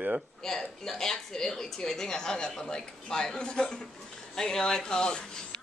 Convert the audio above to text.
Yeah? Yeah, no, accidentally too. I think I hung up on like 5 of them. I know I called.